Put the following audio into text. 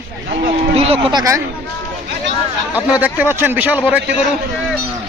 2 লক্ষ টাকায়। আপনারা দেখতে পাচ্ছেন বিশাল বড় একটি গরু।